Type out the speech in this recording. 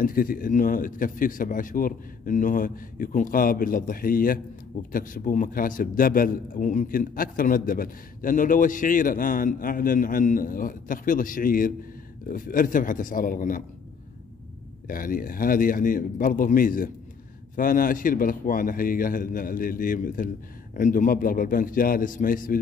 عندك انه تكفيك 7 شهور، انه يكون قابل للضحية، وبتكسبوه مكاسب double ويمكن أكثر من ال double. لأنه لو الشعير الآن اعلن عن تخفيض الشعير ارتفعت أسعار الغنم، يعني هذه يعني برضه ميزة. فأنا أشير بالاخوان حقيقة اللي مثل عنده مبلغ بالبنك جالس ما يستفيد.